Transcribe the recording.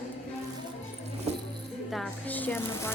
Так, ще ми бачимо.